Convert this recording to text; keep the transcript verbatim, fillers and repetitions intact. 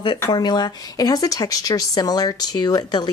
Formula. It has a texture similar to the